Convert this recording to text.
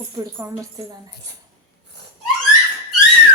ಉಪ್ಪು ಹಿಡ್ಕೊಂಡು ಬರ್ತಿದ್ದಾನೆ.